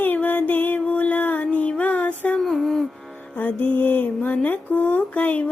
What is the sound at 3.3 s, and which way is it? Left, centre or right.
Speech, left.